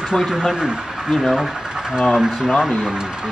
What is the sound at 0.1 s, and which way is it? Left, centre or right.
Speech, centre.